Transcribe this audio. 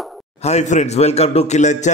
Hi friends, welcome to Killer.